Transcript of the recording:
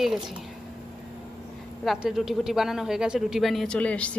গেছি, রাত্রে রুটি ফুটি বানানো হয়ে গেছে, রুটি বানিয়ে চলে এসেছি।